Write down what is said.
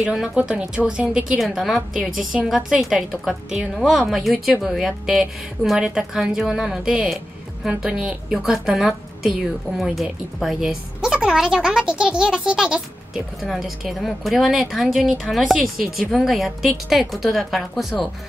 いろんなことに挑戦できるんだなっていう自信がついたりとかっていうのは、YouTube をやって生まれた感情なので、本当に良かったなっていう思いでいっぱいです。二足のわらじを頑張って生きる理由が知りたいです。っていうことなんですけれども、これはね、単純に楽しいし、自分がやっていきたいことだからこそ。